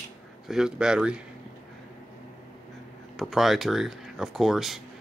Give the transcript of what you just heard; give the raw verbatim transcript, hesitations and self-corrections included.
So here's the battery. Proprietary, of course.